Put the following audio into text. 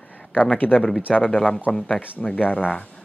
Karena kita berbicara dalam konteks negara.